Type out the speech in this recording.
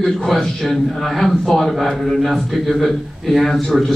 Good question, and I haven't thought about it enough to give it the answer it.